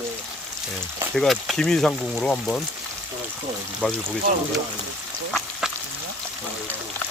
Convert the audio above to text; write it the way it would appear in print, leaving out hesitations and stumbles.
예, 제가 기미상궁으로 한번 맛을 보겠습니다.